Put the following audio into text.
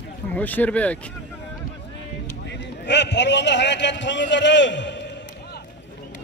O Sherbek. Polvonlar, harakat qilinglar.